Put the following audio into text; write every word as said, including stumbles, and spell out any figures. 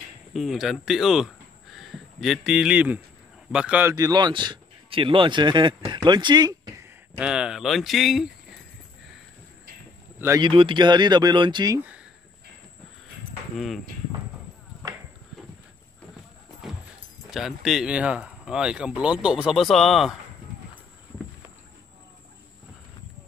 Hmm, cantik tu. Jeti Lim bakal di launch. Cik launch. Launching. Ha, launching. Lagi dua tiga hari dah boleh launching. Hmm. Cantik ni ha. Ha, ikan belontok besar-besar.